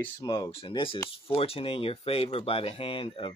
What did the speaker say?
Smokes, and this is Fortune in Your Favor by the hand of